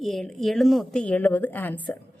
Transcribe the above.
770 answer.